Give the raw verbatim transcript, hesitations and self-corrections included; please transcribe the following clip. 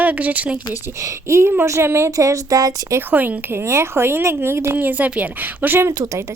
Grzecznych dzieci. I możemy też dać e, choinkę, nie? Choinek nigdy nie zawiera. Możemy tutaj dać.